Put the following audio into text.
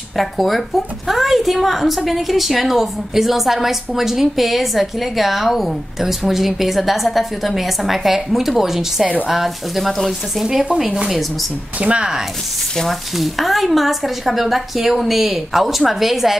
Pra corpo. Ai, tem uma... Eu não sabia nem que eles tinham, é novo. Eles lançaram uma espuma de limpeza, que legal. Então, espuma de limpeza da Cetaphil também. Essa marca é muito boa, gente, sério. Os dermatologistas sempre recomendam mesmo, assim. Que mais? Tem aqui. Ai, máscara de cabelo da Keune. A última vez, a